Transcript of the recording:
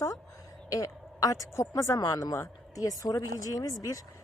Artık kopma zamanı mı diye sorabileceğimiz bir